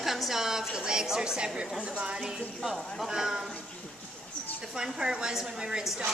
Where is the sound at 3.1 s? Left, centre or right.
Centre.